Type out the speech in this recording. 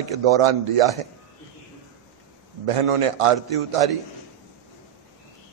के दौरान दिया है। बहनों ने आरती उतारी।